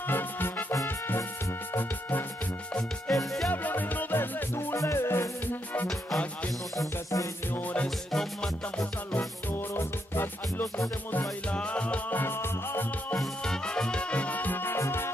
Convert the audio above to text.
El diablo negro del Tule. Aquí nos saca, señores, no matamos a los toros, aquí los hacemos bailar.